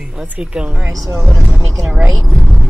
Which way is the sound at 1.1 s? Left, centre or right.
Right.